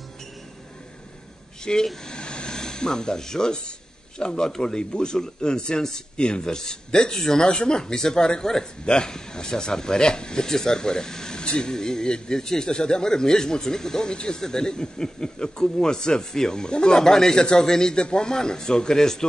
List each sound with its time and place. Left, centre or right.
1.6 s speech: centre
2.0 s a sound: left
4.2 s speech: centre